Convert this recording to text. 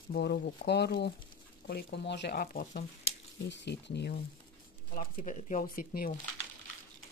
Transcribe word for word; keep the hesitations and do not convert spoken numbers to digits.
Borovu koru koliko može, a potom i sitniju. Polako sipati ovu sitniju.